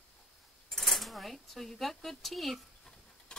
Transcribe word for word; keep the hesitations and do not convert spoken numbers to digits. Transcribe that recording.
All right, so you got good teeth.